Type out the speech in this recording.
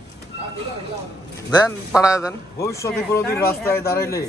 দেন, পাড়ায় দেন। ভবিষ্যতে কোনোদিন রাস্তায় দাঁড়াইলে।